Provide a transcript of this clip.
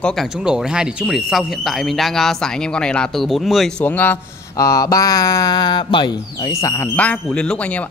Có cảng chống đổ hai đỉ trước một đỉ sau. Hiện tại mình đang xả anh em con này là từ 40 xuống 37. Đấy, xả hẳn 3 củ liền lúc anh em ạ.